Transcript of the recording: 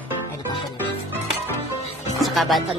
Ay, natapon na. Saka